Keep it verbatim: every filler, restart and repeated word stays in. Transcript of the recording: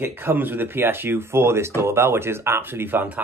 It comes with a P S U for this doorbell, which is absolutely fantastic.